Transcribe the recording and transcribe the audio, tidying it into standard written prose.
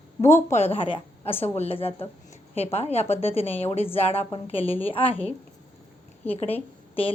भोपळ घाऱ्या असं बोललं जातं. हे पहा, या पद्धतीने एवढी जाड आपण केलेली आहे. इकडे तेल.